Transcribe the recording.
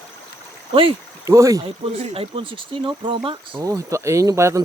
Uy! Uy! iPhone 16, oh, Pro Max. Oh, ito, ayun yung balat ng